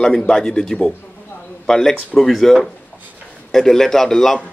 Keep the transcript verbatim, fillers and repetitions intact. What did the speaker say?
Lamine Badji de Djibo, par l'ex-proviseur et de l'état de.